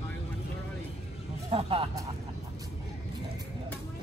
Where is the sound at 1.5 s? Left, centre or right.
Right.